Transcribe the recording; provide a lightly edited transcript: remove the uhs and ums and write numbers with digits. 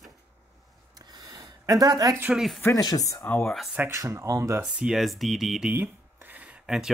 And that actually finishes our section on the CSDDD. And